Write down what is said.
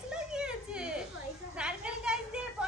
লাগিয়েছে নারকেল গাছ দিয়ে।